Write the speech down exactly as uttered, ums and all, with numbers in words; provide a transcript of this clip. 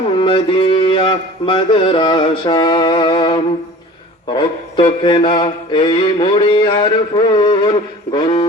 মোহাম্মদিয়া মাদ্রাসা। রক্ত কেনা এই মরিয়ার ফুল।